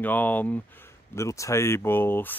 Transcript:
On, little tables.